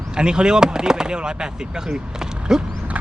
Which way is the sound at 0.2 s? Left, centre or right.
Right.